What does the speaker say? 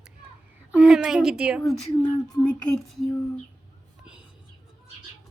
Ama Hemen gidiyor. Koltuğun altına kaçıyor.